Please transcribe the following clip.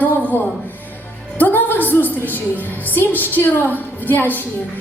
Довго. До нових зустрічей! Всім щиро вдячні.